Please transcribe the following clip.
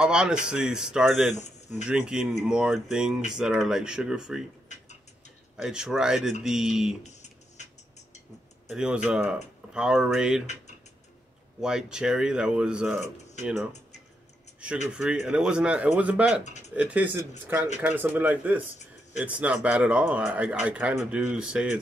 I've honestly started drinking more things that are like sugar-free. I tried the, I think it was a Powerade white cherry that was, you know, sugar-free, and it wasn't bad. It tasted kind of something like this. It's not bad at all. I kind of do say